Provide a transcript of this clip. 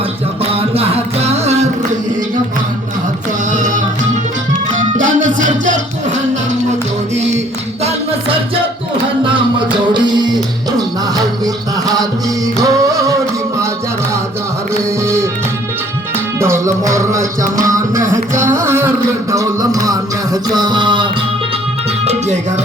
बाणाचा रे ग बाणाचा. तन सर्जा तुह नाम जोडी, तन सर्जा तुह नाम जोडी, पुन्हा हलवीत हाती घोडी माझ्या राजा रे. डौल मोराच्या मानचा रे, डौल मानचा. ये.